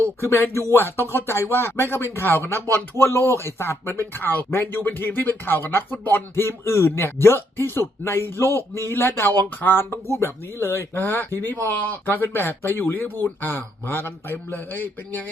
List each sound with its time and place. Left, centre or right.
0.2 s speech: left